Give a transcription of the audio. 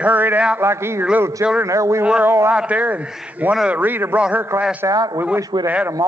Hurried out like eager little children. There we were all out there, and one of the Rita brought her class out. We wish we'd have had them all.